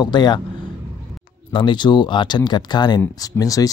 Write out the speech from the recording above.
Daih a. Nangni chu ah thenkhat khanin min sawi.